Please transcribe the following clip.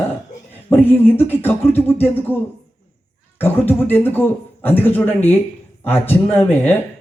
మరి ఎందుకు ఈ కకృతి బుద్ధి ఎందుకు? కకృతి బుద్ధి ఎందుకు? అందుకే చూడండి, ఆ చిన్న ఆమె.